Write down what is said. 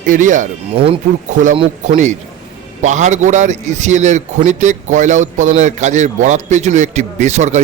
এরিয়ার মোহনপুর খোলামুখ খনির পাহাড়গোড়ার ইসিএলের খনিতে কয়লা উৎপাদনের কাজের বরাত পেয়েছিল একটি বেসরকারি।